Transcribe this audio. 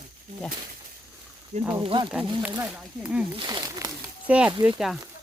จ้ะ เห็นบอกว่า เอาคือกัน ใส่หลายๆเที่ย แซ่บอยู่จ้ะ